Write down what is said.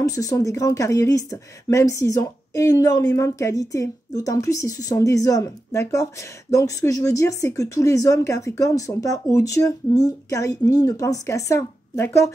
Ce sont des grands carriéristes, même s'ils ont énormément de qualités, d'autant plus si ce sont des hommes, d'accord? Donc, ce que je veux dire, c'est que tous les hommes Capricorne ne sont pas odieux, ni ne pensent qu'à ça, d'accord?